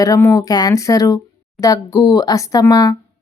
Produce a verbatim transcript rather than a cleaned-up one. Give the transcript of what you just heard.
జ్వరము, క్యాన్సరు, దగ్గు, అస్తమా.